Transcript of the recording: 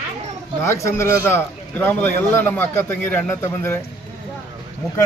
ನಾಗಸಂದ್ರದ ಗ್ರಾಮದ ಎಲ್ಲ ನಮ್ಮ ಅಕ್ಕ ತಂಗಿರಿ, ಅಣ್ಣ ತಮ್ಮಂದಿರೇ, ಮುಖ.